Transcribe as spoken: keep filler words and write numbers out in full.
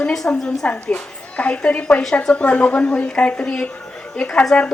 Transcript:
समजून सांगते, काहीतरी पैशाचं प्रलोभन होईल, काहीतरी एक एक हजार.